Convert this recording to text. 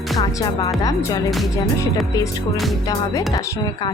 কাঁচা বাদাম জলে ভেজানো, সেটা পেস্ট করে নিতে হবে। তার সঙ্গে।